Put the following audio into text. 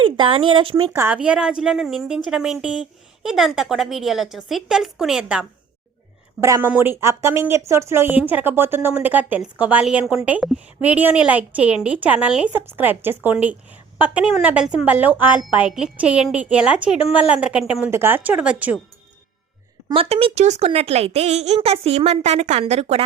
ధాన్యలక్ష్మి కావ్యరాజులను నిందించడం ఏంటి? ఇదంతా కూడా వీడియోలో చూసి తెలుసుకునేద్దాం. బ్రహ్మముడి అప్కమింగ్ ఎపిసోడ్స్లో ఏం జరగబోతుందో ముందుగా తెలుసుకోవాలి అనుకుంటే వీడియోని లైక్ చేయండి, ఛానల్ని సబ్స్క్రైబ్ చేసుకోండి. పక్కనే ఉన్న బెల్ సింబల్లో ఆల్ పై క్లిక్ చేయండి. ఎలా చేయడం వల్ల అందరికంటే ముందుగా చూడవచ్చు. మొత్తం మీద చూసుకున్నట్లయితే ఇంకా సీమంతానికి అందరూ కూడా